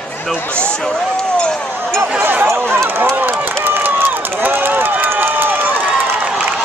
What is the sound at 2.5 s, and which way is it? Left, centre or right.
Speech, right.